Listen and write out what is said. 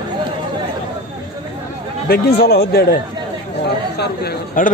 বেগ্গিন চলে হদ্দে এডে।